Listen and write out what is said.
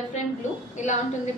Different blue ఇలా ఉంటుంది.